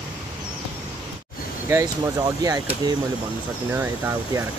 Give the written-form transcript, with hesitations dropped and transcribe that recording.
Guys, म चाहिँ अघि आएको थिएँ, मैले भन्नु सकिनँ, यताउति आएर।